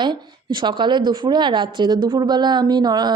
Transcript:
সকালে, দুপুরে আর রাত্রে। তো দুপুরবেলা আমি।